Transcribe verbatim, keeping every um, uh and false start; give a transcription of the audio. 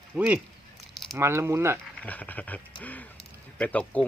อุ้ย มันละมุนอ่ะ ไปตกกุ้ง